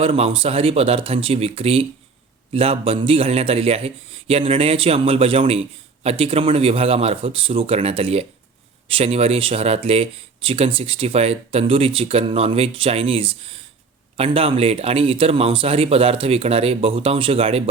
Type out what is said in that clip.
मांसाहारी पदार्थांची विक्रीला बंदी घालण्यात आलेली आहे. या निर्णयाची अंमलबजावणी अतिक्रमण विभागामार्फत सुरू करण्यात आली आहे. शनिवारी शहरातले chicken 65, tandoori chicken, non veg Chinese, अंडा आमलेट आणि इतर मांसाहारी पदार्थ विकणारे बहुतांश गाडे.